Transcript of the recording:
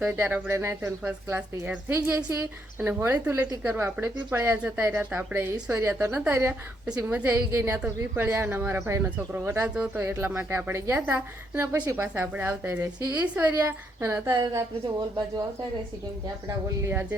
તો અત્યારે આપણે નાઈ ધોઈને ફર્સ્ટ ક્લાસ તૈયાર થઈ ગયા છીએ અને હોળી ધૂળેટી કરવા આપણે પીપળિયા જતા રહ્યા હતા. આપણે ઈશ્વરિયા તો નતા રહ્યા, પછી મજા આવી ગઈ ત્યાં તો પીપળિયા અને અમારા ભાઈનો છોકરો વરાજો હતો એટલા માટે આપણે ગયા હતા અને પછી પાછા આપણે આવતા રહ્યા છીએ ઈશ્વરિયા. અને અત્યારે આપણે જો ઓલ બાજુ આવતા રહ્યા છીએ, કેમ કે આપણા ઓલી આજે.